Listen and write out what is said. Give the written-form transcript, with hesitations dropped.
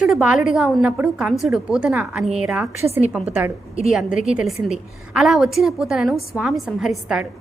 కృష్ణుడు బాలుడిగా ఉన్నప్పుడు కంసుడు పూతన అనే రాక్షసిని పంపుతాడు. ఇది అందరికీ తెలిసింది. అలా వచ్చిన పూతనను స్వామి సంహరిస్తాడు.